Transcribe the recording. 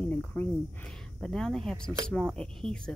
The green, but now they have some small adhesive.